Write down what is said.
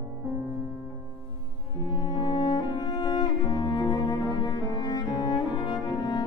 (no speech)